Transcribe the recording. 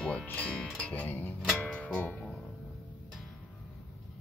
What she came for.